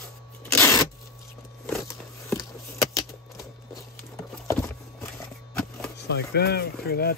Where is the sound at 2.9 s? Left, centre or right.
Centre.